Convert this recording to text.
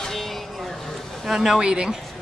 No, no eating.